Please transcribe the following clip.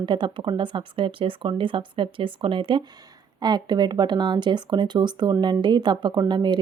ఉంటే తప్పకుండా సబ్స్క్రైబ్ చేసుకోండి. సబ్స్క్రైబ్ చేసుకొని అయితే activate button on చేసుకొని చూస్తూ ఉండండి. తప్పకుండా మీరు.